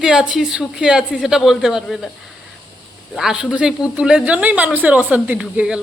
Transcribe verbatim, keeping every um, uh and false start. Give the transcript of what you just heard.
আছি, সুখে আছি, সেটা বলতে পারবে না। আর শুধু সেই পুতুলের জন্যই মানুষের অশান্তি ঢুকে গেল।